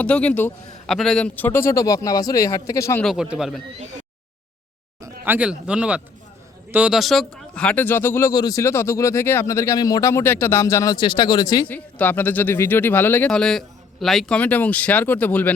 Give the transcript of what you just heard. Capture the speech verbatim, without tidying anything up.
মধ্যেও কিন্তু আপনারা এরকম ছোট ছোট বকনা বাছুর এই হাট থেকে সংগ্রহ করতে পারবেন। আঙ্কেল ধন্যবাদ। তো দর্শক, হাটে যতগুলো গরু ছিল ততগুলো থেকে আপনাদেরকে আমি মোটামুটি একটা দাম জানানোর চেষ্টা করেছি। তো আপনাদের যদি ভিডিওটি ভালো লাগে তাহলে লাইক, কমেন্ট এবং শেয়ার করতে ভুলবেন।